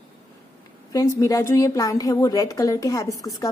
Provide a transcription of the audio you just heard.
Friends, मेरा जो ये प्लांट है वो रेड कलर के हिबिस्कस का।